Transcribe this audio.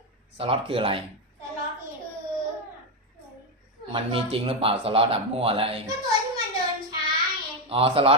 สล็อตคืออะไร สล็อตคือ มันมีจริงหรือเปล่าสล็อตอะมั่วแล้วเอง ก็ตัวที่มันเดินช้าไง อ๋อสล็อต